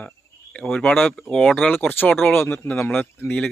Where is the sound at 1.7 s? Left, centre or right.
Left.